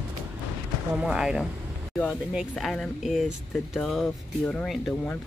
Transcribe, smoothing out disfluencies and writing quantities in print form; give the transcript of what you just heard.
One more item. Y'all, the next item is the Dove deodorant, the 1.